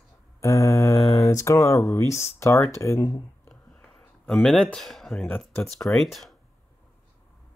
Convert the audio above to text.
And it's gonna restart in a minute. I mean, that's great.